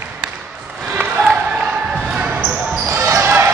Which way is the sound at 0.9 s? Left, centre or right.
Right.